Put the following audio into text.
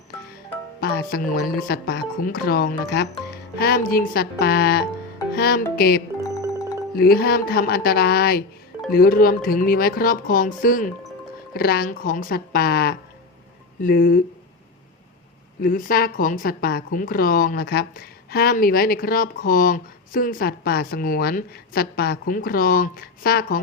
ป่าสงวนหรือสัตว์ป่าคุ้มครองนะครับ ห้ามยิงสัตว์ป่า ห้ามเก็บ หรือห้ามทำอันตราย หรือรวมถึงมีไว้ครอบครองซึ่งรังของสัตว์ป่า หรือซากของสัตว์ป่าคุ้มครองนะครับ ห้ามมีไว้ในครอบครอง ซึ่งสัตว์ป่าสงวน สัตว์ป่าคุ้มครอง ซากของ